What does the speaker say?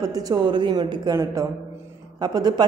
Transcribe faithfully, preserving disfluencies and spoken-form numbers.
അടുപ്പത്ത് ചോറ് തീമിട്ടിക്കുകയാണ് കേട്ടോ. അപ്പോൾ ഇത്.